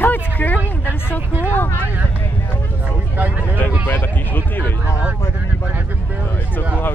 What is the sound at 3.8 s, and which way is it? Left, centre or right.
Speech, left.